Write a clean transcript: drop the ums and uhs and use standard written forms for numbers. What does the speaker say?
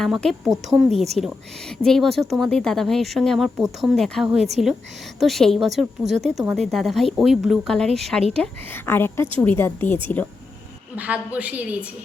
আমাকে প্রথম দিয়েছিল। যেই বছর তোমাদের দাদাভাইয়ের সঙ্গে আমার প্রথম দেখা হয়েছিল, তো সেই বছর পুজোতে তোমাদের দাদাভাই ওই ব্লু কালারের শাড়িটা আর একটা চুড়িদার দিয়েছিল। ভাত বসিয়ে দিয়েছি।